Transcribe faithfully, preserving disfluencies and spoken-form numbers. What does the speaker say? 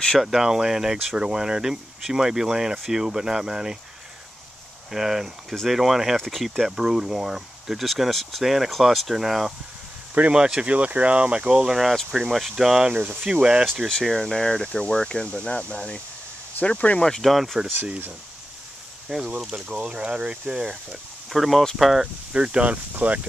Shut down laying eggs for the winter. They, she might be laying a few, but not many. And because they don't want to have to keep that brood warm. They're just gonna stay in a cluster now. Pretty much, if you look around, my goldenrod's pretty much done. There's a few asters here and there that they're working, but not many. So they're pretty much done for the season. There's a little bit of goldenrod right there. But for the most part, they're done collecting.